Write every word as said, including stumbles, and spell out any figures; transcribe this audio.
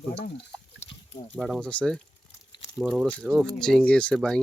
বাটা মাছ আছে, বড় বড় আছে। ও চিংড়ি আছে, বাইং।